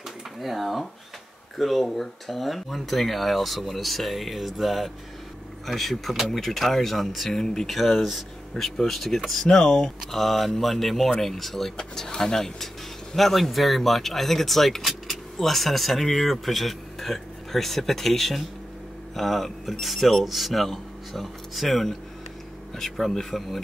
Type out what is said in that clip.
Now, good old work time. One thing I also want to say is that I should put my winter tires on soon because we're supposed to get snow on Monday morning, so like tonight. Not like very much. I think it's like less than a centimeter of precipitation, but it's still snow. So soon I should probably put my winter